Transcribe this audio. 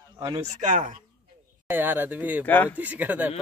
अनुष्का। यार आदमी बहुत चीज करता है।